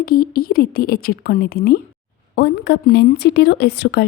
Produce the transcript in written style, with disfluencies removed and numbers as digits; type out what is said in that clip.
ಈ ರೀತಿ ಹೆಚ್ಚಿಟ್ಕೊಂಡಿದ್ದೀನಿ. 1 ಕಪ್ ನೆನೆಸಿಟ್ಟಿರೋ ಹೆಸರು ಕಾಳು.